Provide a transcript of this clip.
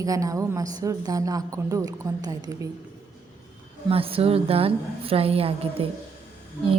ಈಗ ನಾವು ಮಸೂರ್ ದಾಲ್ ಹಾಕ್ಕೊಂಡು ಹುರ್ಕೊತಾ ಇದ್ದೀವಿ. ಮಸೂರ್ ದಾಲ್ ಫ್ರೈ ಆಗಿದೆ.